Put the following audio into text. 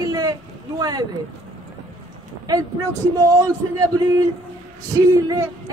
Chile 9. El próximo 11 de abril, Chile.